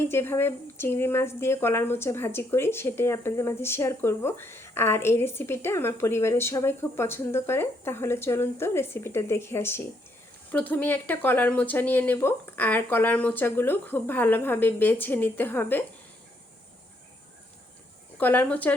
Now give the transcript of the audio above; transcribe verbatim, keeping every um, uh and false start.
যেভাবে চিংড়ি মাছ দিয়ে কলার মোচা ভাজি করি সেটাই আপনাদের মাঝে শেয়ার করব। আর এই রেসিপিটা আমার পরিবারের সবাই খুব পছন্দ করে। তাহলে চলুন তো রেসিপিটা দেখে আসি। প্রথমে একটা কলার মোচা নিয়ে নেব, আর কলার মোচাগুলো খুব ভালোভাবে বেছে নিতে হবে। কলার মোচার।